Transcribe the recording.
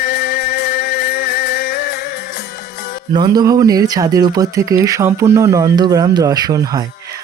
নন্দভবনের ছাদের উপর থেকে সম্পূর্ণ নন্দগ্রাম দর্শন হয়।